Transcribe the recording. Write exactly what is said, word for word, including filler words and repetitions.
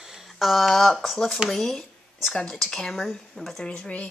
Uh, Cliff Lee, inscribed it to Cameron, number thirty-three.